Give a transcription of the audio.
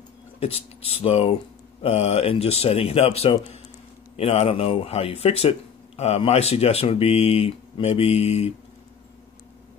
It's slow and just setting it up. So, you know, I don't know how you fix it. My suggestion would be maybe